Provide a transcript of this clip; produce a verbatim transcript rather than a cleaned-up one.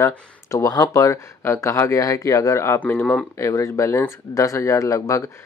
तो वहाँ पर कहा गया है कि अगर आप minimum average balance दस हज़ार लगभग।